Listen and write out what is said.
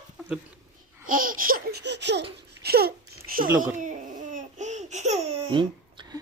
उठ. उठ लवकर. हं?